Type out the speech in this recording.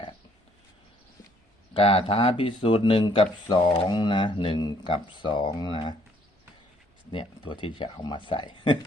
กล้าท้าพิสูจน์1กับ2นะ1กับ2นะ เนี่ยตัวที่จะเอามาใส่